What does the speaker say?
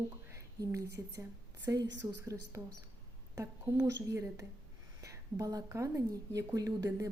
І місяця. Це Ісус Христос. Так кому ж вірити? Балаканині, яку люди не